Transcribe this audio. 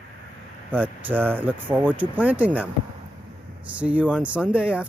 But I look forward to planting them. See you on Sunday after.